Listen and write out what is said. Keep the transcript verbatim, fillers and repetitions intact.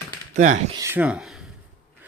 Так, що?